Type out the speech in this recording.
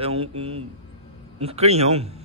É um canhão.